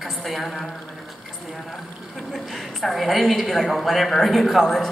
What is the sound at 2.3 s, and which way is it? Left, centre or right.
A woman's voice, centre.